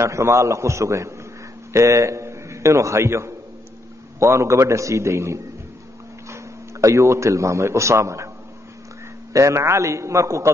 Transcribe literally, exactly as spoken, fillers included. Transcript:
Xuma Alla ku sugeen ee inuu hayo oo aanu gabadhan sii daynin ayuu u tilmaamay Usaamana. Cali markuu.